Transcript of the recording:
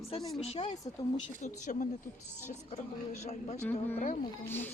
Все не вміщається, тому що тут ще в мене тут ще скарби лежать, бачите, Мгм. Окремо, тому.